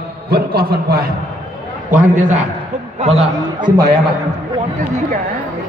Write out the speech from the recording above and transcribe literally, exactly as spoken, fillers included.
Vẫn còn phần quà của hai vị diễn giả. Vâng ạ, xin mời em ạ.